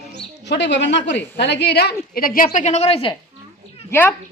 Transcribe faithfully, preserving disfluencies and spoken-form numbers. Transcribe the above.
সঠিকভাবে না করি, তাহলে কি এটা এটা গ্যাপটা কেন করা হয়েছে? গ্যাপ।